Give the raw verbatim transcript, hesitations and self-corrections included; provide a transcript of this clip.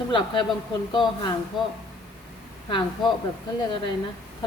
ำหรับใครบางคนก็ห่างเพราะ ห่างเพราะแบบเขาเรียกอะไรนะ